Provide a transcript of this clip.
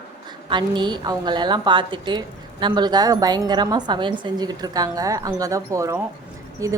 அண்ணி அவங்களெல்லாம் பார்த்துட்டு நம்மளுக்காக பயங்கரமாக சமையல் செஞ்சுக்கிட்டு இருக்காங்க. அங்கே தான் போகிறோம். இது.